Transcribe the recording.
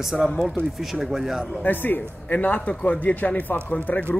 Sarà molto difficile eguagliarlo. Eh sì, è nato 10 anni fa con tre gruppi.